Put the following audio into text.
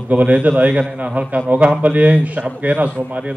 Goboleedyada ayagana inaan halkaan ooga hambaliyay shacabkeena Soomaaliyeed.